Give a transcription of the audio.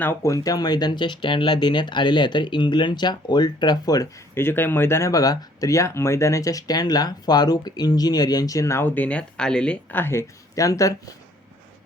नाव कोणत्या मैदानाच्या स्टँडला देण्यात आलेले आहे? तर इंग्लंडच्या ओल्ड ट्रॅफर्ड हे जे काही मैदान आहे बघा, तर या मैदानाच्या स्टँडला फारुख इंजिनियर यांचे नाव देण्यात आलेले आहे. त्यानंतर.